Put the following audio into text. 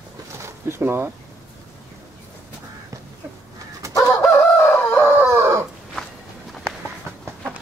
తీసుకున్నావా?